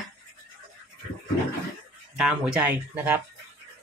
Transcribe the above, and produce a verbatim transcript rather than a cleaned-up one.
ดามหัวใจนะครับ